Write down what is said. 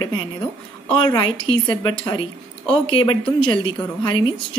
पहनने दो। All right, he said, but hurry. Okay, but तुम जल्दी करो। हरी मीन्स।